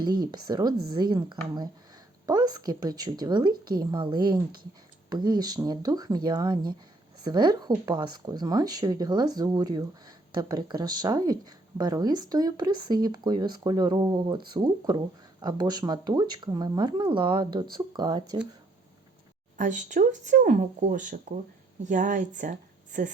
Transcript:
Хліб з родзинками. Паски печуть великі й маленькі, пишні, духмяні. Зверху паску змащують глазур'ю та прикрашають барвистою присипкою з кольорового цукру або шматочками мармеладу, цукатів. А що в цьому кошику? Яйця. Це